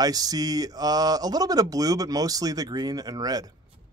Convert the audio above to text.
I see a little bit of blue, but mostly the green and red.